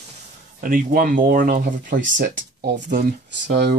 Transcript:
I need one more and I'll have a play set of them. So